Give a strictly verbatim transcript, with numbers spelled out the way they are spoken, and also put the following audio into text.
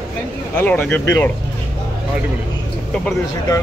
നല്ല പടം, ഗംഭീര പടം, അടിപൊളി. ഒട്ടും പ്രതീക്ഷിക്കാൻ.